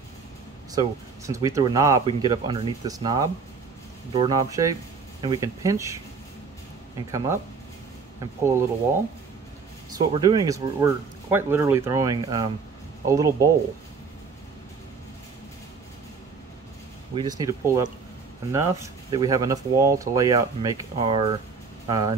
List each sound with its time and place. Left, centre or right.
0.7 s speech: centre
7.1 s speech: centre
8.5 s speech: centre
10.1 s speech: centre
17.1 s speech: centre